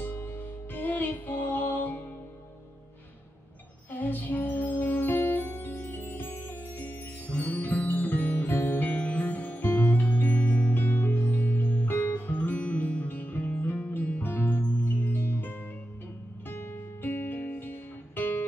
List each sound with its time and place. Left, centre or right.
0.0 s music: left
3.9 s music: left